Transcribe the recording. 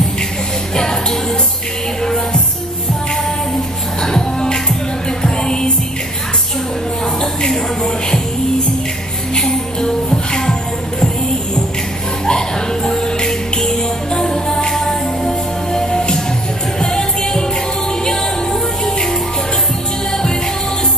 But after this fever, I'll survive. I know I'm acting a bit crazy, strung out a little bit hazy. Hand over heart, I'm praying that I'm gonna make it out alive. The bed's getting cold and you're not here. The future that we hold is.